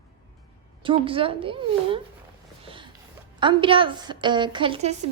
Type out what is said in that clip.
Çok güzel değil mi ya? Ama biraz kalitesi.